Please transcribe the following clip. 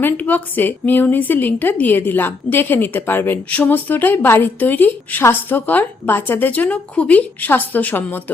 Comment বক্সে মেয়োনিজের লিঙ্কটা দিয়ে দিলাম, দেখে নিতে পারবেন। সমস্তটাই বাড়ির তৈরি, স্বাস্থ্যকর, বাচ্চাদের জন্য খুবই স্বাস্থ্যসম্মত।